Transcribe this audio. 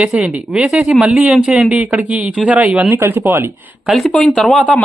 వేసేయండి. వేసేసి మళ్ళీ ఏం చేయండి, ఇక్కడికి చూసారా ఇవన్నీ కలిసిపోవాలి. కలిసిపోయిన తర్వాత.